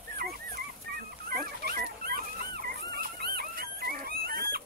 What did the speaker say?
(no speech)